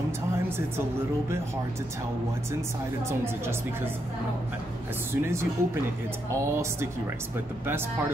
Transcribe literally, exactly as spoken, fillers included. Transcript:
Sometimes it's a little bit hard to tell what's inside a zongzi just because as soon as you open it, it's all sticky rice. But the best part